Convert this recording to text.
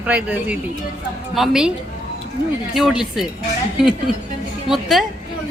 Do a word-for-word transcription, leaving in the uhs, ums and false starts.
Fried rice കിട്ടി. Mummy noodles, മുത്ത്.